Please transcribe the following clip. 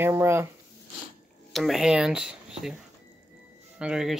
Camera and my hands. See, I'm gonna.